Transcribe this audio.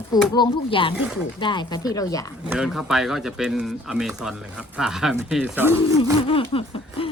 ปลูกลงทุกอย่างที่ปลูกได้ค่ะที่เราอยาก เดินเข้าไปก็จะเป็นอเมซอนเลยครับป่าอเมซอน